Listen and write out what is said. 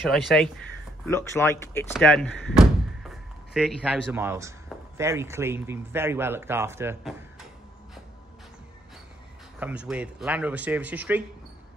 Should I say, looks like it's done 30,000 miles. Very clean, been very well looked after. Comes with Land Rover service history.